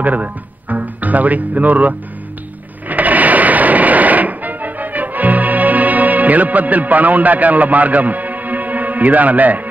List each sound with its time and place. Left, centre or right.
0.0 s speech: right
2.9 s music: right